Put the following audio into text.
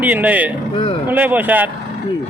ดิ้นได้ เออ มันเลยบ่ชัด